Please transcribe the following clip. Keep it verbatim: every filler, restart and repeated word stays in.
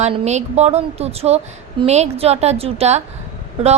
মেঘবরণ তুচ্ছ মেঘ জটা জুটা।